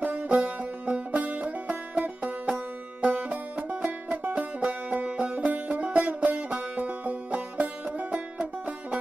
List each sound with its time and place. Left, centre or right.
0.0 s music: right
3.0 s music: right
4.4 s music: centre
4.8 s music: right